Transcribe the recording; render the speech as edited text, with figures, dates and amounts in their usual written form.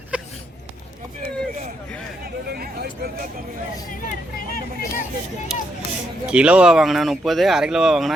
கிலோவா வாங்கினா 30, அரை கிலோவா வாங்கினா.